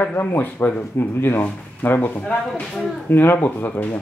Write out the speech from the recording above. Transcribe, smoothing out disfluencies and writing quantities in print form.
Я домой пойду, ну, Людинова, на работу. Не на работу завтра я.